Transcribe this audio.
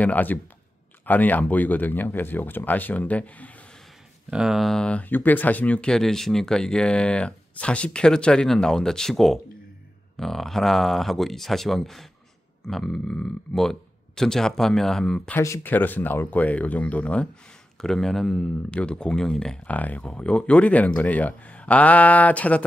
아직 안이 안 보이거든요. 그래서 요거 좀 아쉬운데 646캐럿이니까 이게 40캐럿짜리는 나온다 치고 하나하고 40원 뭐 전체 합하면 한 80캐럿은 나올 거예요. 요 정도는. 그러면은 요도 공형이네. 아이고, 요리 되는 거네. 야. 아, 찾았다.